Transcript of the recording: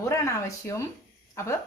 ചോറാണ് ആവശ്യം. അപ്പോൾ